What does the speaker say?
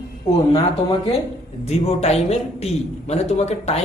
ও না তোমাকে দিব টাইমের টি, মানে তোমাকে টাইম।